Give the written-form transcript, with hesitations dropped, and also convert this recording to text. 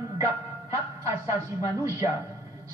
Menganggap hak asasi manusia.